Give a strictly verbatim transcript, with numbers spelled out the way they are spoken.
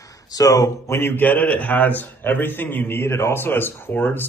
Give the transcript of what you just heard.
So when you get it, it has everything you need. It also has cords.